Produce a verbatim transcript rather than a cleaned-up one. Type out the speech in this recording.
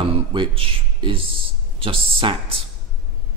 Um, which is just sat.